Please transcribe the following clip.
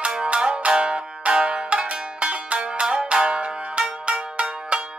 (no speech)